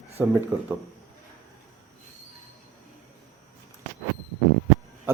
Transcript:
Submit करतो.